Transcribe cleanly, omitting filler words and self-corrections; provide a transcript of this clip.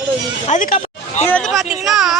அதுக்கப்புறம் இது வந்து பார்த்தீங்கன்னா.